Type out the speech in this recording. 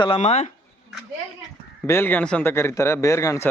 ಅಲ್ಲಮ್ಮ, ಬೇಲ್ ಗೆಣಸು ಅಂತ ಕರೀತಾರೆ, ಬೇರ್ ಗೆಣಸು.